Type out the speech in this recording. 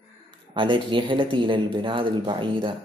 അല റിഹ്ലത്തി ഇലൽ ബിലാദിൽ ബഈദ.